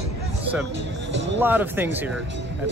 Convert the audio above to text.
So a lot of things here.